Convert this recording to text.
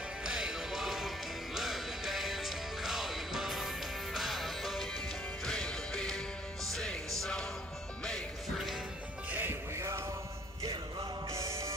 Paint a wall, learn to dance, call your mom, buy a boat, drink a beer, sing a song, make a friend. Can't we all get along?